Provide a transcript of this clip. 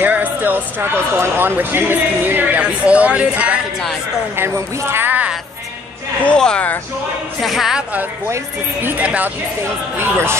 There are still struggles going on within this community that we all need to recognize. And when we asked for to have a voice to speak about these things, we were